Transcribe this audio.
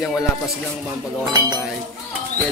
Wala pa silang pampagawa ng bahay. Kaya